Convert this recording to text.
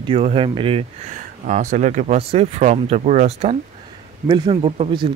Video है मेरे seller के पास से from Jaipur Rajasthan. Male female both puppies.